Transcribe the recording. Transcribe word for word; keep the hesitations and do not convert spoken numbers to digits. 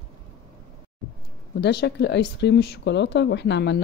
وده شكل ايس كريم الشوكولاتة وإحنا عملناه.